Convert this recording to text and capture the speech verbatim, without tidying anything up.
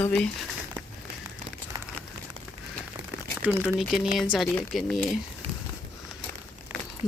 হবে টুনটুনিকে নিয়ে, জারিয়াকে নিয়ে।